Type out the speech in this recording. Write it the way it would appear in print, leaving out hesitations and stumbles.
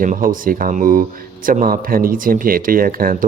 မဟုတ်စေကာမူ ကြမ္မာဖန်တီးခြင်းဖြင့် တရားခံသို့။